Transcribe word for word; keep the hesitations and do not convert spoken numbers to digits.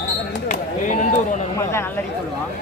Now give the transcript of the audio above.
ஏய், நின்று வருவான். உங்களுக்கு தான் நல்ல ரீச் விடுவான்.